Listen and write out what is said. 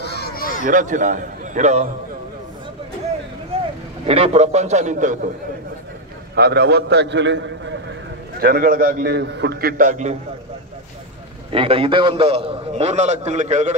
ಇರೋ ಚಿನ್ನ ಇರೋ, ಇಡೀ ಪ್ರಪಂಚ ನಿಂತೋಯ್ತು. ಆದ್ರೆ ಅವತ್ತು ಆಕ್ಚುಲಿ ಜನಗಳಿಗಾಗ್ಲಿ, ಫುಡ್ ಕಿಟ್ ಆಗ್ಲಿ, ಈಗ ಇದೇ ಒಂದು 3-4 ತಿಂಗಳ ಕೆಳಗಡೆ.